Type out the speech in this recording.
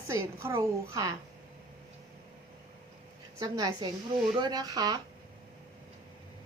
เสียงครูค่ะ จำหน่ายเสียงครูด้วยนะคะ